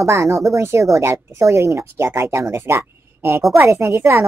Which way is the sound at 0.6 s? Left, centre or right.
Right.